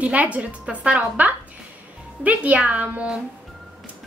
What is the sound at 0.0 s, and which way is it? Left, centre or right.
A woman's voice, right.